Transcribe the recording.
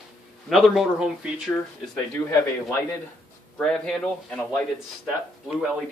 Another motorhome feature is they do have a lighted grab handle and a lighted step, blue LED.